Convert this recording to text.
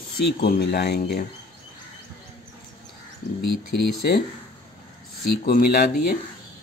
सी को मिलाएंगे, B3 से सी को मिला दिए।